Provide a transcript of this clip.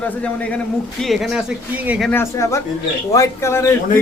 আছে, যেমন এখানে মুখী, এখানে আছে কিং, এখানে আছে আবার হোয়াইট কালারের।